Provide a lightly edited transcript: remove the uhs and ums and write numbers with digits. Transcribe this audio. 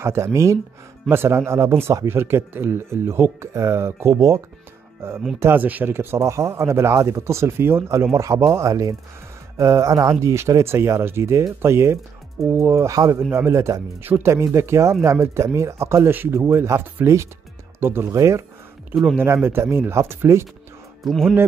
تأمين. مثلا أنا بنصح بشركه الهوك كوبوك، ممتازة الشركة بصراحة. أنا بالعادة بتصل فيهم، قالوا مرحبا أهلين، أنا عندي اشتريت سيارة جديدة، طيب وحابب انه اعمل لها تأمين، شو التأمين بدك اياه؟ بنعمل تأمين أقل شيء اللي هو ال Haftpflicht ضد الغير، بتقول لهم بدنا نعمل تأمين ال Haftpflicht، بيقوموا هن.